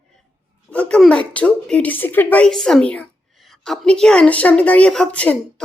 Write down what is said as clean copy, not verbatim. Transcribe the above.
Welcome back to Beauty Secret by Samira. আপনি কি আয়নার সামনে দাঁড়িয়ে ভাবছেন?